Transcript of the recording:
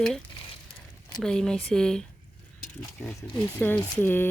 বাইম আইছে, ইসে আইছে।